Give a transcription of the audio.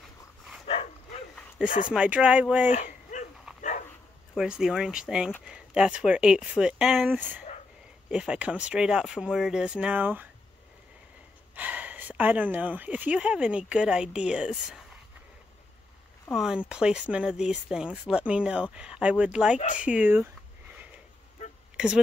This is my driveway. Where's the orange thing? That's where 8 foot ends. If I come straight out from where it is now. I don't know. If you have any good ideas on placement of these things, let me know. I would like to, because when